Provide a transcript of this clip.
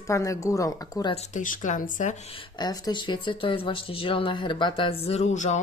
Górą akurat w tej szklance, w tej świecy, to jest właśnie zielona herbata z różą.